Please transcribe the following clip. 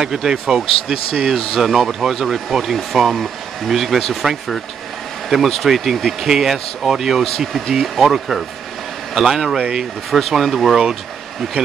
Good day, folks. This is Norbert Heuser reporting from the Musikmesse Frankfurt, demonstrating the KS Audio CPD Autocurve, a line array, the first one in the world. You can